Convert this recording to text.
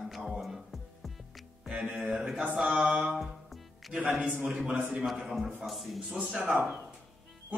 Ka gona and re ka sa di ganise mo re di bona se di makega mo lefaseng. So sešalako.